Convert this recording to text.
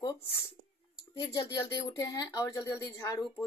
को। फिर जल्दी जल्दी उठे हैं और जल्दी जल्दी झाड़ू।